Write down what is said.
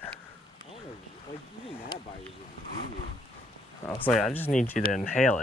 I don't know, like even that bite was just weird. I was like, I just need you to inhale it.